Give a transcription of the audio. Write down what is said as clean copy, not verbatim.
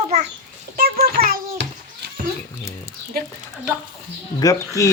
गप की.